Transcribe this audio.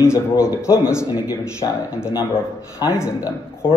Means of royal diplomas in a given shire and the number of hides in them.